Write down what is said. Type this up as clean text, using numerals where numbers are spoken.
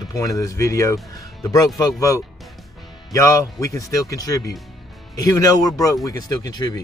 The point of this video, the Broke Folk Vote. Y'all, we can still contribute. Even though we're broke, we can still contribute.